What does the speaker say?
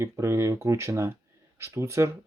Прикручена штуцер.